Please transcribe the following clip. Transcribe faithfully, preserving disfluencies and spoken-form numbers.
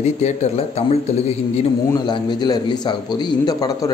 தேட்டரில் தமிழ், தெலுங்கு, ஹிந்தின்னு மூணு லாங்குவேஜில் ரிலீஸ் ஆக போகுது. இந்த படத்தோட.